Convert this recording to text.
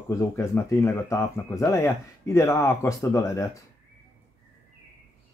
Ez már tényleg a tápnak az eleje. Ide ráakasztod a ledet.